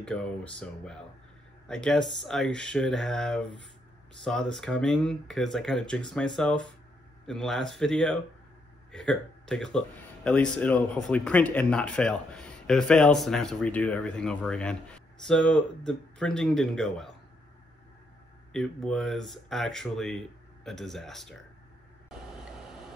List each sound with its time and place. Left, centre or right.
0.0 s speech: centre
18.5 s speech: centre